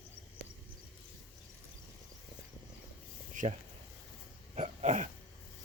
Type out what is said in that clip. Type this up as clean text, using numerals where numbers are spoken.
Siya.